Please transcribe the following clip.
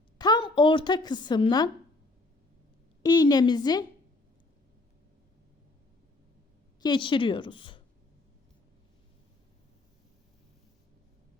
Tam orta kısımdan iğnemizi geçiriyoruz.